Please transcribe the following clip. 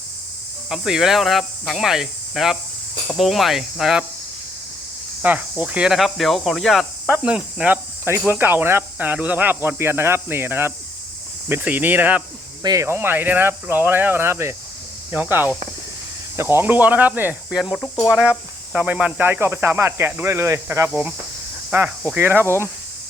ทำสีไว้แล้วนะครับ ถังใหม่นะครับกระโปรงใหม่นะครับ อ่ะโอเคนะครับ เดี๋ยวขออนุญาตแป๊บหนึ่งนะครับ อันนี้เฟืองเก่านะครับดูสภาพก่อนเปลี่ยนนะครับนี่นะครับ เป็นสีนี้นะครับนี่ของใหม่เนี่ยนะครับรอแล้วนะครับนี่ ของเก่า เจ้าของดูเอานะครับนี่เปลี่ยนหมดทุกตัวนะครับถ้าไม่มั่นใจก็ไปสามารถแกะดูได้เลยนะครับ ผม อ่ะโอเคนะครับผม